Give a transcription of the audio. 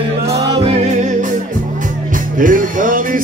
Mały, tylko mi.